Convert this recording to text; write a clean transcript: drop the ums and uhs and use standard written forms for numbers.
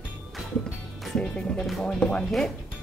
See if we can get them all in one hit.